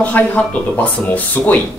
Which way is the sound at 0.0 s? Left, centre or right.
Centre.